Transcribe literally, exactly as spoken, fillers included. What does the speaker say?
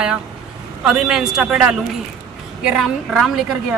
आया, अभी मैं इंस्टा पे डालूंगी। ये राम राम लेकर गया।